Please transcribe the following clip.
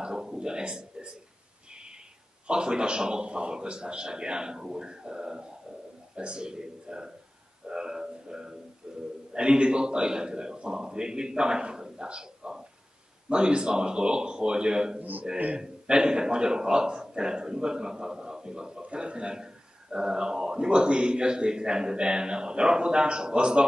Ugyanezt teszik. Hadd folytassam ott, ahol köztársasági elnök úr beszédét elindította, illetőleg a fonalat végigvitte a megtakarításokkal. Nagyon izgalmas dolog, hogy bennünket, magyarokat keletről nyugatinak tartanak, nyugatról keletinek. A nyugati értékrendben a gyarapodás, a gazdag.